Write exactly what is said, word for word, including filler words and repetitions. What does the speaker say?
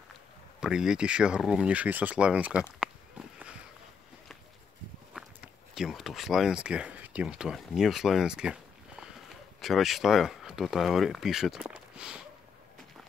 Приветище огромнейший со Славянска. Тем, кто в Славянске, тем, кто не в Славянске. Вчера читаю, кто-то пишет.